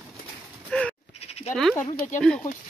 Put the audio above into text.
Да, расскажу для тех, кто хочет.